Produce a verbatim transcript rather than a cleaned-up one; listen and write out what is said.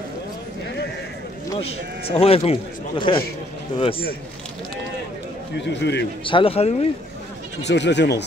السلام عليكم، بخير لاباس. شحال اخالي؟ خمسة وثلاثين ونص.